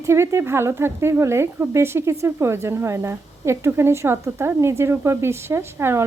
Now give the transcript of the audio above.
পৃথিবীতে ভালো থাকতে হলে খুব বেশি কিছুর প্রয়োজন হয় না, একটুখানি সততা, নিজের উপর বিশ্বাস আর।